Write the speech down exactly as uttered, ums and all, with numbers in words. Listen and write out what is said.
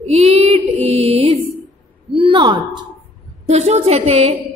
It is not. તો શું છે તે?